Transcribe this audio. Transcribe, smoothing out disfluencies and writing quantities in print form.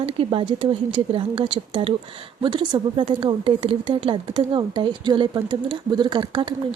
బాధ్యత వహించే గ్రహంగా చెప్తారు. బుధుడు శుభప్రదంగా ఉంటే తెలివితేటలు అద్భుతంగా ఉంటాయి. జూలై 19న బుధుడు కర్కాటకం నుంచి